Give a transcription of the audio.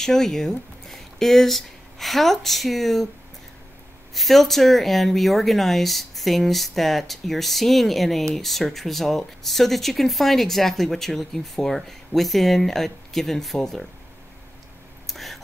Show you is how to filter and reorganize things that you're seeing in a search result so that you can find exactly what you're looking for within a given folder.